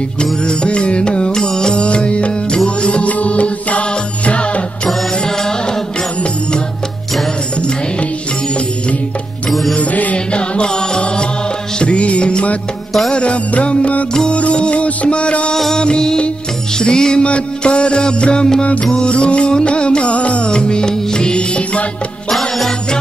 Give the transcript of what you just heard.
गुरुवे नमाय। गुरु साक्षात् परब्रह्म तस्मै श्री गुरुवे नमः। श्रीमत् परब्रह्म गुरु स्मरामि। श्रीमत् परब्रह्म गुरु नमामि। श्रीमत्।